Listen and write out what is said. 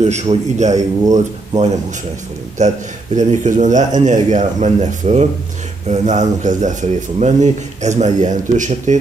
Hogy idáig volt majdnem 21 forint. Tehát ugye miközben az energiárak mennek föl, nálunk ez lefelé fog menni, ez már jelentősebb.